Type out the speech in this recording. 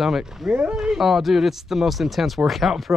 Stomach. Really? Oh, dude, it's the most intense workout, bro.